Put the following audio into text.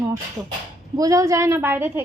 নষ্ট, বোঝাও যায় না বাইরে থেকে।